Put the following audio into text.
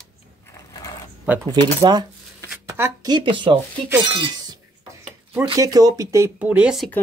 Vai pulverizar. Aqui, pessoal, o que que eu fiz? Por que que eu optei por esse